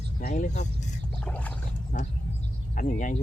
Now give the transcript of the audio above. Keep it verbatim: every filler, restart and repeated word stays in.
ใหญ่เลยครับ นะ อันนี้ใหญ่